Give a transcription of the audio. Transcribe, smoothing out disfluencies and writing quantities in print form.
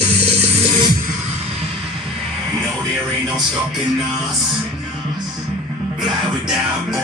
No, there ain't no stopping us. Fly without.